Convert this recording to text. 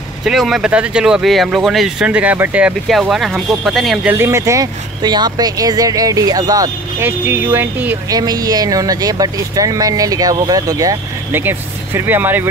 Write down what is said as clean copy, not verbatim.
चलिए मैं बताते चलूँ, अभी हम लोगों ने स्टंट दिखाया, बट अभी क्या हुआ ना, हमको पता नहीं, हम जल्दी में थे तो यहाँ पे AZAD Azad STUNTMEN होना चाहिए, बट स्टंटमैन नहीं लिखा है, वो गलत हो गया। लेकिन फिर भी हमारे।